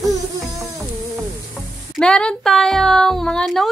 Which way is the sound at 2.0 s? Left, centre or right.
Centre.